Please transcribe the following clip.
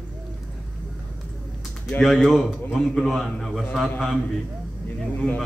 Yayo wa mukulwana wa Satambi ni ndumba.